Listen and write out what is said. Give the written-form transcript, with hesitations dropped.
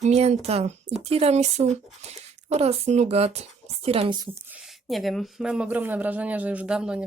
Mięta i tiramisu oraz nugat z tiramisu. Nie wiem, mam ogromne wrażenie, że już dawno nie